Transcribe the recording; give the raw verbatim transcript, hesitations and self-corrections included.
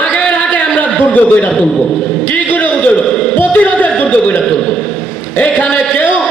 বাগেরহাটে আমরা দুর্গ গইড়া তুলব। কি করে তুলব? প্রতিরোধের দুর্গ গইড়া তুলব। এখানে কেউ।